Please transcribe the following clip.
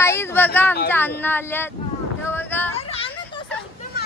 आईच बघा, आमच्या अण्णा आल्यात. हे बघा.